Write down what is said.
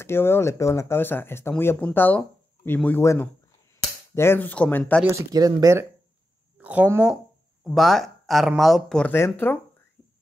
Que yo veo le pego en la cabeza. Está muy apuntado y muy bueno. Dejen sus comentarios si quieren ver cómo va armado por dentro.